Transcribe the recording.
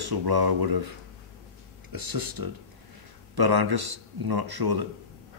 Whistleblower would have assisted, but I'm just not sure that.